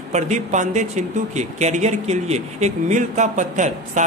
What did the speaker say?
प्रदीप पांडे चिंटू के कैरियर के लिए एक मील का पत्थर।